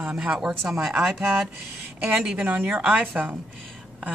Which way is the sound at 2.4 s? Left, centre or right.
Right.